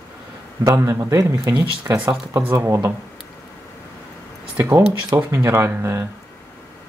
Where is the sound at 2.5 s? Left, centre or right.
Right.